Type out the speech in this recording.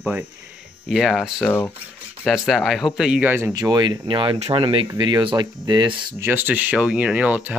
But yeah, so that's that. I hope that you guys enjoyed. You know, I'm trying to make videos like this just to show you know, to